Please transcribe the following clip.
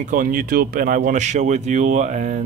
On YouTube, and I want to share with you. And